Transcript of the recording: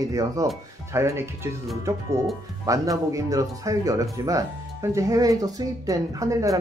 되어서 자연의 개체수도 적고 만나보기 힘들어서 사육이 어렵지만 현재 해외에서 수입된 하늘다람쥐.